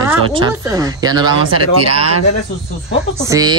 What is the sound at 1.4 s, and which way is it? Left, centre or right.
Speech, right.